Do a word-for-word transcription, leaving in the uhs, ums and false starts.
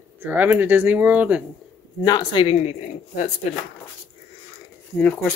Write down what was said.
Driving to Disney World and not saving anything, but spending. And then, of course,